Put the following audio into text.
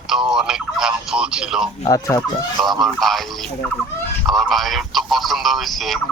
তো অনেক হেল্পফুল ছিল। আচ্ছা আচ্ছা। তো আমার ভাইয়ের তো পছন্দ হয়েছে।